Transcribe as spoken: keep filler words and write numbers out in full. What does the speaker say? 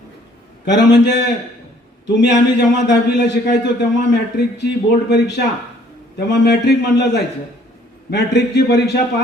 खरं म्हणजे तुम्ही आम्ही जेव्हा दहावीला शिकायचो तेव्हा मॅट्रिकची बोर्ड परीक्षा, तेव्हा मॅट्रिक म्हणलं जायचं. मॅट्रिकची परीक्षा पास.